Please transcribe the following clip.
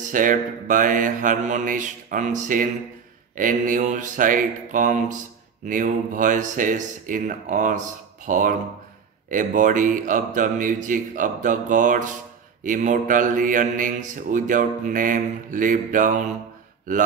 Shaped by a harmonist unseen, a new sight comes, new voices in us form a body of the music of the gods, immortal yearnings without name live down.